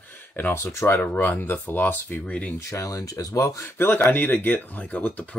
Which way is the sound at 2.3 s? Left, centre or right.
Centre.